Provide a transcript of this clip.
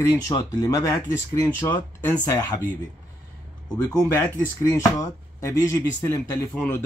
Screenshot، اللي ما بعت لي screenshot انسى يا حبيبي. وبيكون بعت لي screenshot بيجي بيستلم تليفونه.